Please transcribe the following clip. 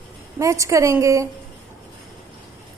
Match करेंगे।